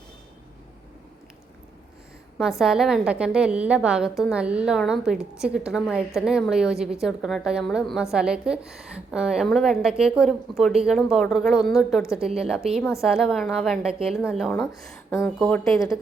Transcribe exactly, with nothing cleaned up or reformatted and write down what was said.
മസാല വെണ്ടക്കന്റെ എല്ലാ ഭാഗത്തും നല്ലോണം പിടിച്ച് കിട്ടണ മാതിരി തന്നെ നമ്മൾ യോജിപ്പിച്ച് കൊടുക്കണം കേട്ടോ. നമ്മൾ മസാലയ്ക്ക് നമ്മൾ വെണ്ടക്കയ്ക്ക് ഒരു പൊടികളും പൗഡറുകളും ഒന്നും ഇട്ട് കൊടുത്തിട്ടില്ലല്ലോ. അപ്പോൾ ഈ മസാല വേണം ആ വെണ്ടക്കയിൽ നല്ലോണം കോട്ട് ചെയ്തിട്ട്.